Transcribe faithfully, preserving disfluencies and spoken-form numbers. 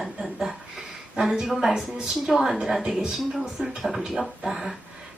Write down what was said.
않단다. 나는 지금 말씀에 순종하느라 되게 신경 쓸 겨를이 없다.